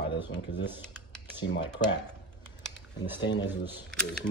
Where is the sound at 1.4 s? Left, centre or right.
Left.